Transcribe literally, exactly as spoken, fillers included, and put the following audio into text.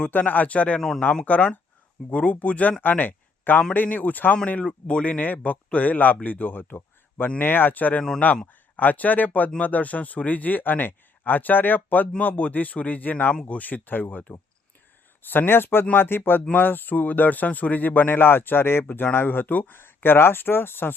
નૂતન આચાર્યનું નામકરણ, ગુરુપૂજન અને કામડીની ઉછામણી બોલીને ભક્તોએ લાભ લીધો હતો. બંને આચાર્યનું નામ આચાર્ય પદ્મદર્શન સુરીજી અને આચાર્ય પદ્મબોધિ સુરીજી નામ ઘોષિત થયું હતું. સંન્યાસ પદમાંથી પદ્મ દર્શન સુરીજી બનેલા આચાર્યએ જણાવ્યું હતું કે રાષ્ટ્ર.